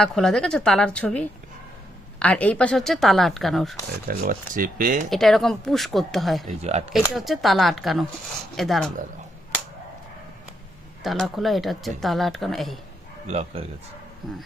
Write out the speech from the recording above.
খোলা দেখেছো তালার ছবি? আর এই পাশে হচ্ছে তালা আটকানোর। এটাকে আবার চেপে এটা এরকম পুশ করতে হয়। এই যে আটকে। এটা হচ্ছে তালা আটকানো। এ দাঁড়াও, তালা খোলা, এটা হচ্ছে তালা আটকানো। এই লক হয়ে গেছে।